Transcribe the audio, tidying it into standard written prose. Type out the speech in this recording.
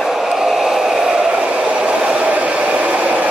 (no speech)